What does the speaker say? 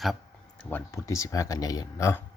ครับ วันพุธที่ 15 กันยายนเนาะ